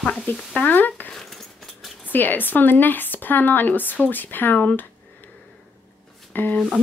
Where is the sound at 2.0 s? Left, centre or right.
Left.